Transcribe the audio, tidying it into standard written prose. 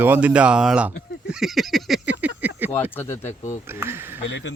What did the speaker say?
ഓന്തിന്റെ ആളാ.